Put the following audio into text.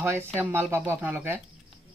হয়, ছেম মাল পাব আপোনালোকে।